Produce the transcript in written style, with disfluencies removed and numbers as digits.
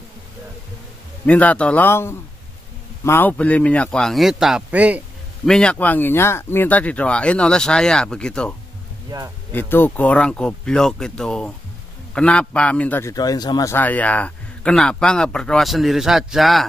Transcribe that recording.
Minta tolong mau beli minyak wangi, tapi minyak wanginya minta didoain oleh saya begitu. Ya. Itu orang goblok itu. Kenapa minta didoain sama saya? Kenapa nggak berdoa sendiri saja?